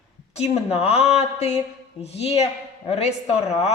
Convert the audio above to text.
Кімнати, є ресторан.